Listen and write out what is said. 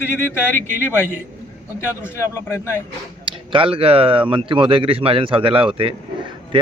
त्याची ती तयारी केली पाहिजे, पण त्या दृष्टीने आपला प्रयत्न आहे. काल मंत्री महोदय गिरीश महाजन सावद्याला होते. ते.